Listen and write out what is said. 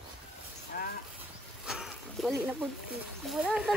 Mali na po. Wala.